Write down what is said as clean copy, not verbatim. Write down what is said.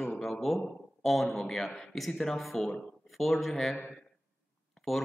होगा वो ऑन हो गया। इसी तरह 4 जो है 4।